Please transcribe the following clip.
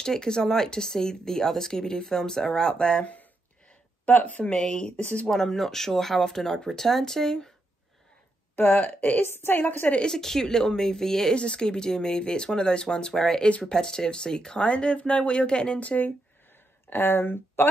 It because I like to see the other Scooby-Doo films that are out there. But for me, this is one I'm not sure how often I'd return to. But it is, say, like I said, it is a cute little movie. It is a Scooby-Doo movie. It's one of those ones where it is repetitive, so you kind of know what you're getting into. But